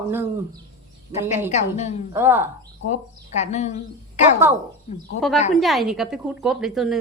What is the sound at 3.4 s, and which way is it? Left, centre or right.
Speech, centre.